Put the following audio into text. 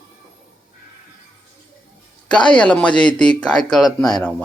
काय याला मजा येते काय कळत नाही राव.